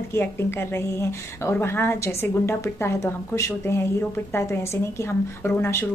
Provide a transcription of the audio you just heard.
की एक्टिंग कर रहे हैं। और वहाँ जैसे गुंडा पिटता है तो हम खुश होते हैं, हीरो पिटता है तो ऐसे नहीं कि हम रोना शुरू।